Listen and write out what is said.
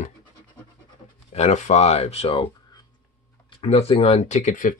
And a 5. So nothing on ticket 50.